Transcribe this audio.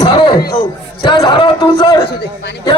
झाड आहे. त्या झाडातून जर या.